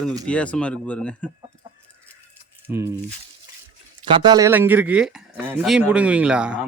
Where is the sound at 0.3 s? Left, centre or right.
Centre.